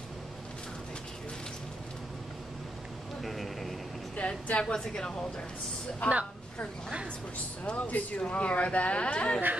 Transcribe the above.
Aren't they cute? Dad wasn't gonna hold her. No. Her lungs were so Did you strong. hear that?